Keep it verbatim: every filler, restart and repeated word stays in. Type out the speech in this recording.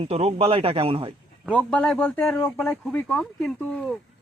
তো রোগ বালাইটা কেমন হয়? রোগ বালাই বলতে রোগ বালাই খুবই কম, কিন্তু।